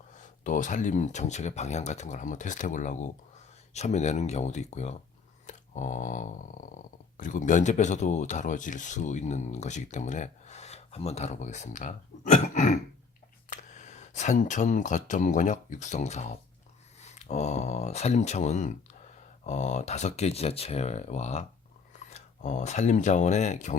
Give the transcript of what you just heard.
또 산림 정책의 방향 같은 걸 한번 테스트해 보려고 시험에 내는 경우도 있고요. 그리고 면접에서도 다뤄질 수 있는 것이기 때문에 한번 다뤄보겠습니다. 산촌 거점권역 육성사업. 산림청은 5개 지자체와 산림자원의